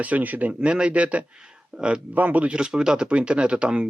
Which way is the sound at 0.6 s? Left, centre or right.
Centre.